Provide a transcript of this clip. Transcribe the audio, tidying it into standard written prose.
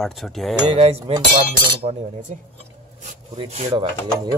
Part छुट्यो है। ए guys, main part मिलाउनु पर्ने भने चाहिँ पुरै टेढो भएको यो नि हो।